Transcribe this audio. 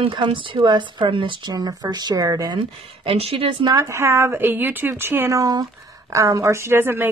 Comes to us from Miss Jennifer Sheridan, and she does not have a YouTube channel, or she doesn't make